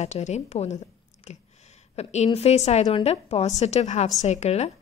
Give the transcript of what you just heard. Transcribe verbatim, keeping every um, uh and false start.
വരെയും പോകുന്നത്. ഓക്കെ, അപ്പം ഇൻ ഫേസ് ആയതുകൊണ്ട് പോസിറ്റീവ് ഹാഫ് സൈക്കിളിൽ.